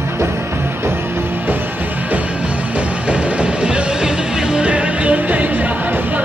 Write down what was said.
You ever get the feeling that a good thing's hard to find?